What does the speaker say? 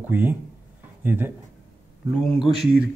Qui, vedete, lungo circa.